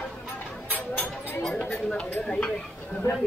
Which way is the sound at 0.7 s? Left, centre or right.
Left.